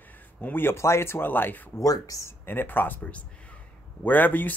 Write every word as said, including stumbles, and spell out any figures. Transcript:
when we apply it to our life, works and it prospers. Wherever you